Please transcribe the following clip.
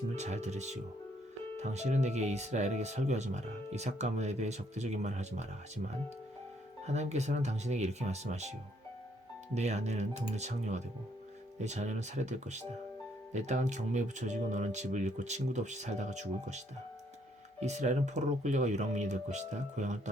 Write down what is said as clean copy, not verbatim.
잘 들으시오. 당신은 내게 이스라엘에게 설교하지 마라. 이삭 가문에 대해 적대적인 말을 하지 마라. 하지만 하나님께서는 당신에게 이렇게 말씀하시오. 내 아내는 동네 창녀가 되고 내 자녀는 살해될 것이다. 내 땅은 경매에 붙여지고 너는 집을 잃고 친구도 없이 살다가 죽을 것이다. 이스라엘은 포로로 끌려가 유랑민이 될 것이다. 고향을